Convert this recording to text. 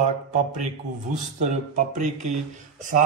Papriku, Worcester, papriky,